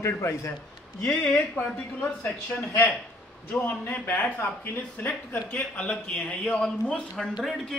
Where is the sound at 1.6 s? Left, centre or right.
Left.